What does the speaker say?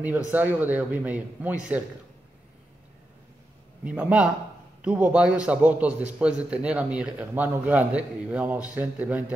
Aniversario de Rabbi Meir, muy cerca. Mi mamá tuvo varios abortos después de tener a mi hermano grande, que vivíamos 120.